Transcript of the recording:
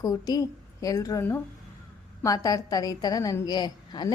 ಕೂಟಿ ಎಲ್ಲರೂ ಮಾತಾಡ್ತಾರೆ. ಈ ಥರ ನನಗೆ.